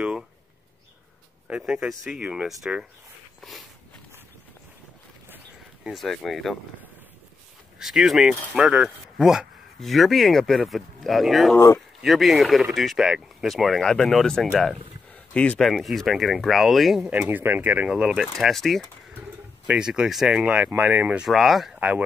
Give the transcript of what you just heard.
I think I see you, mister. He's like, no, you don't. Excuse me, murder. What? You're being a bit of a you're being a bit of a douchebag this morning. I've been noticing that. He's been getting growly and he's been getting a little bit testy. Basically saying like, my name is Ra.